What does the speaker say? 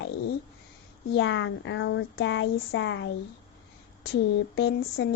อย่างเอาใจใส่ ถือเป็นเส